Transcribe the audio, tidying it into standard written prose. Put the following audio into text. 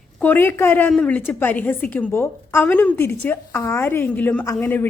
കൊറിയക്കാരാന്ന് വിളിച്ച് പരിഹസിക്കുമ്പോൾ അവനും തിരിച്ച് ആരെങ്കിലും അങ്ങനെ.